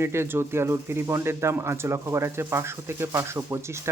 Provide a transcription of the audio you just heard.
জ্যোতি আলুর ফ্রি বন্ডের দাম আজ লক্ষ্য করা যাচ্ছে 500 থেকে 525 টাকা।